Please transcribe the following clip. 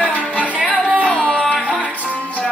We'll have all our hearts desire.